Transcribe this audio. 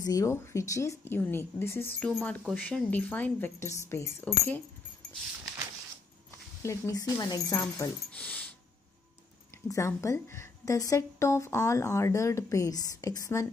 0, which is unique. This is 2-mark question. Define vector space. Okay, let me see one example. Example, the set of all ordered pairs x1,